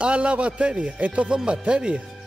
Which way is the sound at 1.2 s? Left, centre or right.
Centre.